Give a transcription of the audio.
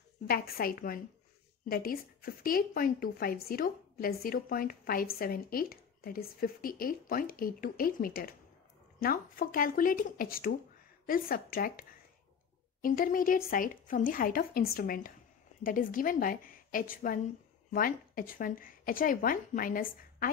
Backsight 1, that is 58.250 plus 0.578, that is 58.828 meter. Now for calculating H2, we'll subtract intermediate sight from the height of instrument, that is given by H1 minus